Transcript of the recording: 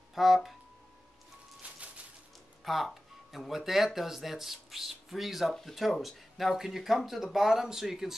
Pop, pop. And what that does, that frees up the toes. Now, can you come to the bottom so you can